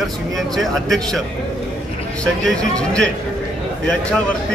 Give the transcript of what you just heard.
युनियनचे अध्यक्ष संजयजी झिंजे यांच्यावरती.